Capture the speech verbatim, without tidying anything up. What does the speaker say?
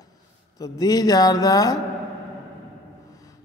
So these are the.